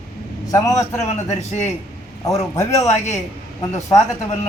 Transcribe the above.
ಸಮವಸ್ತ್ರವನ್ನು ಧರಿಸಿ ಅವರು ಭವ್ಯವಾಗಿ ಒಂದು ಸ್ವಾಗತವನ್ನು.